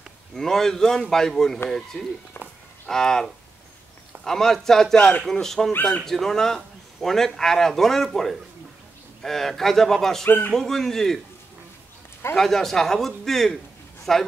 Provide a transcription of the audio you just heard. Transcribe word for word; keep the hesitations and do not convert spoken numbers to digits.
নয়জন ভাই বোন হয়েছি। আর আমার চাচার কোনো সন্তান ছিল না। অনেক আরাধনের পরে খাজা বাবা শম্ভুগঞ্জির খাজা শাহাবুদ্দিন।